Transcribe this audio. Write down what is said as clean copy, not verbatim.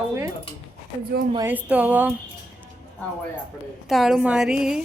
તો જો મહેશ તો હવે તાળું મારી.